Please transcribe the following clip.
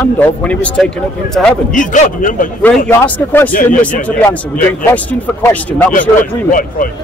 Of when he was taken up into heaven? He's God, remember. He's God. Wait, you ask a question, listen to the answer. We're doing question for question. That was your agreement. Right.